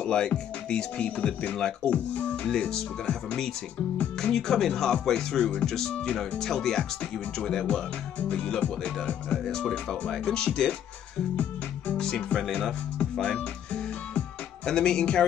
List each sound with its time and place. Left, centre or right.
0.0 s speech: centre
2.4 s speech: centre
5.4 s speech: left
5.7 s speech: centre
7.6 s speech: left
9.5 s speech: centre
12.0 s speech: centre
14.7 s speech: centre